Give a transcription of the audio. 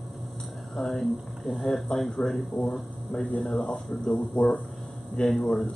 And can have things ready for maybe another officer to go to work January the